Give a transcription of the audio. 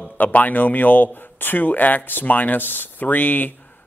binomial 2x minus 3.